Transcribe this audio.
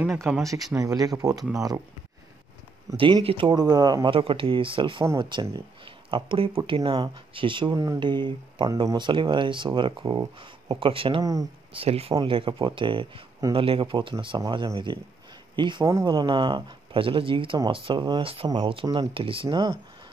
క్రమశిక్షణ ఇవ్వలేకపోతున్నారు. దీనికి తోడుగా మరొకటి సెల్ ఫోన్ వచ్చింది. అప్పుడే పుట్టిన శిశువు నుండి పండు ముసలి వయసు వరకు ఒక్క క్షణం సెల్ ఫోన్ లేకపోతే ఉండలేకపోతున్న సమాజం ఇది. ఈ ఫోన్ వలన ప్రజల జీవితం అస్తవ్యస్తం అవుతుందని తెలిసినా.